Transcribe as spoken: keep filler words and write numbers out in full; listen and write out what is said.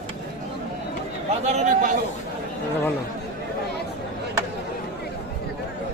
বাজার অনেক ভালো। ভালো।